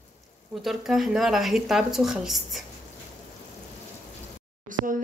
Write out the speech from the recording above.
ودركا هنا راهي طابت وخلصت. وصلنا.